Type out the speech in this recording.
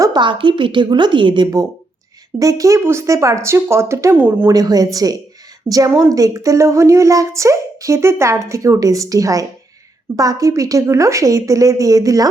বাকি পিঠেগুলো দিয়ে দেব। দেখেই বুঝতে পারছো কতটা মুড়মুড়ে হয়েছে। যেমন দেখতে লোভনীয় লাগছে, খেতে তার থেকেও টেস্টি হয়। বাকি পিঠেগুলো সেই তেলে দিয়ে দিলাম।